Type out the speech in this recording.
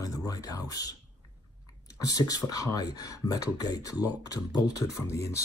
The right house. A 6-foot-high metal gate locked and bolted from the inside.